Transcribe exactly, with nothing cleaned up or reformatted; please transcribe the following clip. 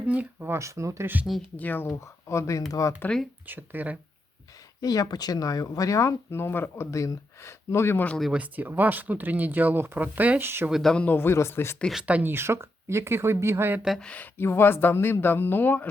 Ваш внутрішній діалог. один, два, три, чотири. І я починаю. Варіант номер один. Нові можливості. Ваш внутрішній діалог про те, що ви давно виросли з тих штанішок, в яких ви бігаєте, і у вас давним-давно.